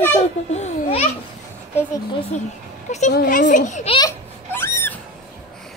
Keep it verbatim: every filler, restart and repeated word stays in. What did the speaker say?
Kasih, kasih, kasih, kasih.